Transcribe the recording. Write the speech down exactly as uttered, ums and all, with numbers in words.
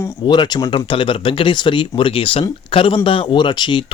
ஊராட்சி மன்றம் தலைவர் வெங்கடேஸ்வரி முருகேசன், கருவந்தா ஊராட்சி.